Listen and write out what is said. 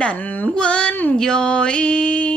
Đành quên rồi.